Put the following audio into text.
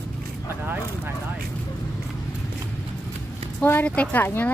Oh, ada TK-nya.